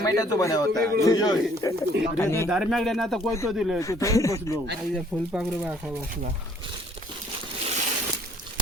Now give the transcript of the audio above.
मेटाचो बनवता. अरे ते धर्म्याकडे ना आता कोयतो दिले, तो थंयच बसलो. फुलपाखरू बा बसला.